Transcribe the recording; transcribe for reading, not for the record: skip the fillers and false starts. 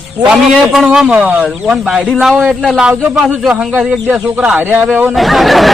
તમે એ પણ આમ ઓન બાયડી લાવો એટલે લાવજો પાછું, જો હંગાત એક બે છોકરા હારે આવે એવું નહીં.